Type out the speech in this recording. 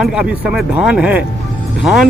अभी इस समय धान है, धान।